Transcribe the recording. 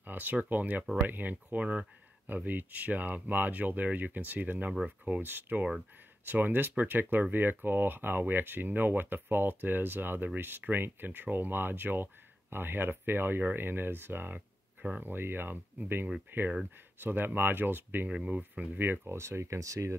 circle in the upper right hand corner of each module there, you can see the number of codes stored. So in this particular vehicle, we actually know what the fault is. The restraint control module had a failure and is currently being repaired. So that module is being removed from the vehicle. So you can see that